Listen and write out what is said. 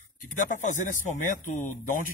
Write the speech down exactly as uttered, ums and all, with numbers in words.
O que que dá para fazer nesse momento? De onde